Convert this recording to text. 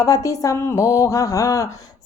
భవతి సమ్మోహః.